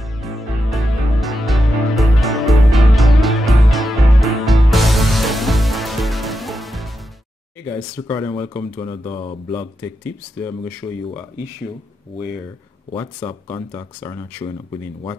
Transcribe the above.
Hey guys, it's Ricardo and welcome to another blog tech tips. Today I'm going to show you an issue where WhatsApp contacts are not showing up within WhatsApp.